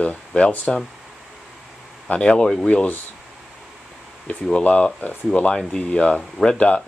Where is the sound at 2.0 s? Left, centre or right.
Centre.